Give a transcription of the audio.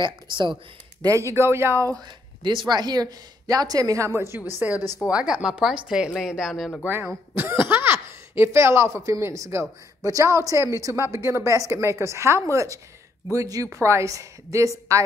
So there you go, y'all. This right here. Y'all tell me how much you would sell this for. I got my price tag laying down on the ground. It fell off a few minutes ago. But y'all tell me, to my beginner basket makers, how much would you price this item?